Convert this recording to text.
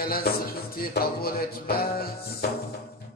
Gelen sıkıntıyı kabul etmez.